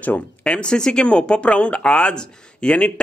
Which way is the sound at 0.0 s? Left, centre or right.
Centre.